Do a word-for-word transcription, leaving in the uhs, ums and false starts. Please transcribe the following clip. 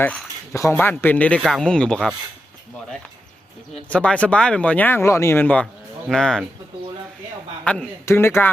เจ้าของบ้านเป็นได้ได้กลางมุ้งอยู่บ่ครับ บ่ได้ สบายสบายเป็นบ่ย่างเลาะนี่เป็นบ่นาน ประตูแล้วแก้วบาง อันถึงในกลาง